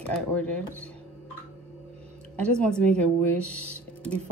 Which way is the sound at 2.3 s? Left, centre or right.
Centre.